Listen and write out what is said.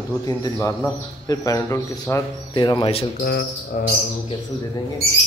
2-3 दिन बाद ना फिर पैनाडोल के साथ 13 माइसल का कैप्सूल दे देंगे।